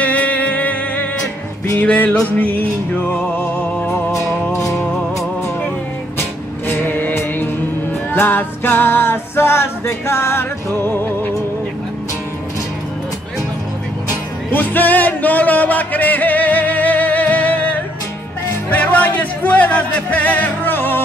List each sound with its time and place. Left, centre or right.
0.0 s music: left
4.1 s music: left
6.7 s music: left
14.5 s music: left